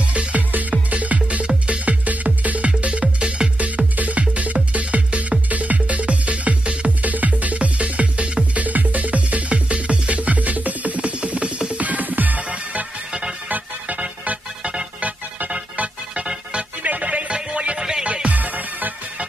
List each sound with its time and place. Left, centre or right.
0.1 s music: right
3.5 s music: right
7.0 s music: right
8.6 s music: right
12.4 s music: right
16.8 s music: right
17.7 s music: centre
18.0 s music: right
18.4 s music: right